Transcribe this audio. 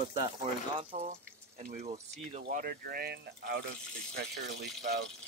Flip that horizontal, and we will see the water drain out of the pressure relief valve.